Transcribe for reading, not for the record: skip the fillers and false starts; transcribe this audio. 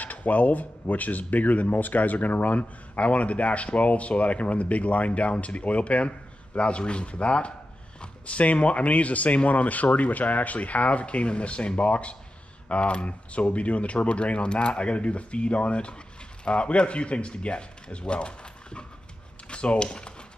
12, which is bigger than most guys are going to run. I wanted the -12 so that I can run the big line down to the oil pan. But that was the reason for that. Same one, I'm going to use the same one on the shorty, which I actually have. It came in this same box. So we'll be doing the turbo drain on that. I got to do the feed on it. We got a few things to get as well. So